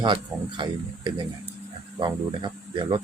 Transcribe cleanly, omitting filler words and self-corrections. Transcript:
ชาติของไข่เนี่ยเป็นยังไง ลองดูนะครับ เดี๋ยวรส